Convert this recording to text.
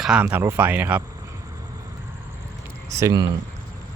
ข้ามทางรถไฟนะครับ ซึ่ง